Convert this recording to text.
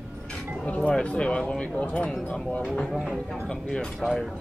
That's why I say, when we go home, we can come here and buy.